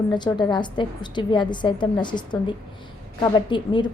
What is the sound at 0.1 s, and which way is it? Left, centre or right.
A woman's voice, centre.